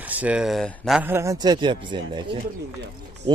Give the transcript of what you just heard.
Yaxshi. Narxini qancha aytyapmiz endi, aka? 11 ming deyapmiz.